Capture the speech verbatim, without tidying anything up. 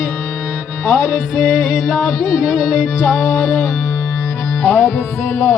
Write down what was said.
आरसे लाविले चार, आरसे.